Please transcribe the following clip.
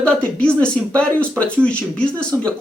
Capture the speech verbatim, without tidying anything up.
Дати бізнес-імперію з працюючим бізнесом, в якому